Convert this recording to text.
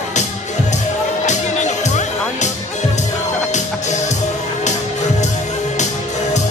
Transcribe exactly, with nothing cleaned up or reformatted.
Getting in the front? I know.